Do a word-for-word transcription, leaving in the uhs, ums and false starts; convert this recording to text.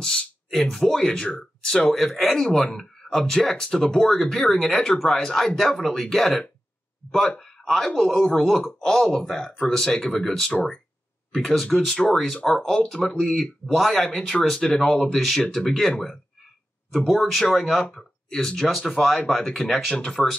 In Voyager. So if anyone objects to the Borg appearing in Enterprise, I definitely get it. But I will overlook all of that for the sake of a good story, because good stories are ultimately why I'm interested in all of this shit to begin with. The Borg showing up is justified by the connection to First